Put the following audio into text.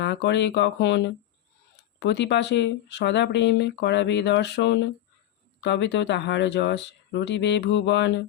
না করে কখন। প্রতিপাশে সদা প্রেম করাবে দর্শন, তবে তো তাহার যশ রটিবে ভুবন।